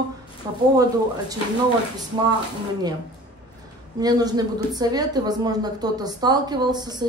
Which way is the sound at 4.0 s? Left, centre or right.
Centre.